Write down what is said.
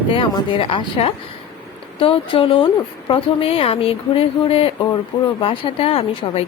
আমাদের আসা। তো চলুন, প্রথমে আমি ঘুরে ঘুরে ওর পুরো বাসাটা আমি সবাই।